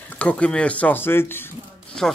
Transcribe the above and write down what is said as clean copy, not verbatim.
Cooking me a sausage.